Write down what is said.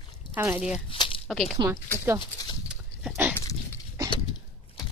I have an idea. Okay, come on, let's go.